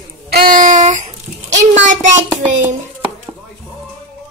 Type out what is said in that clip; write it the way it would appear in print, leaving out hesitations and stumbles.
In my bedroom.